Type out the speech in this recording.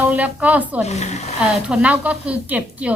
แล้วก็ส่วน ถั่วเน่าก็คือเก็บเกี่ยว